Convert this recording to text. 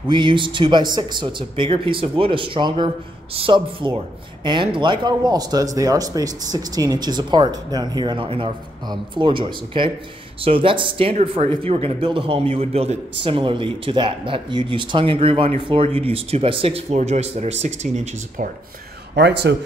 We use 2x6, so it's a bigger piece of wood, a stronger subfloor. And like our wall studs, they are spaced 16 inches apart down here in our floor joists, okay? So that's standard for if you were going to build a home, you would build it similarly to that. That you'd use tongue and groove on your floor, you'd use 2x6 floor joists that are 16 inches apart. All right, so